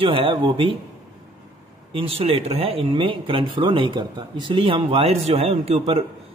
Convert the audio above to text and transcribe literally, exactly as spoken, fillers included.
जो है वो भी इंसुलेटर है, इनमें करंट फ्लो नहीं करता, इसलिए हम वायर्स जो है उनके ऊपर।